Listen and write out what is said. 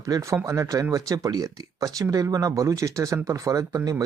Platform અને train વચ્ચે પડી હતી. પશ્ચિમ રેલવેના ભરૂચ સ્ટેશન પર ફરજ પરની.